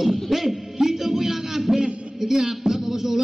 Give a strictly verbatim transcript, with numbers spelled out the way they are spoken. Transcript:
Eh, gitu kuwi lah kabeh. Iki abab apa Solo?